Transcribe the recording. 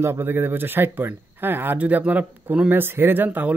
আপনাদেরকে দেবে হচ্ছে 60 পয়েন্ট। হ্যাঁ, আর যদি আপনারা কোনো ম্যাচ হেরে যান তাহলে